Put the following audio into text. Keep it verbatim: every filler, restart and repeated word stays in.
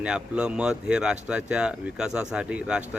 आणि आपलं मत हे राष्ट्राच्या विकासासाठी, राष्ट्रा.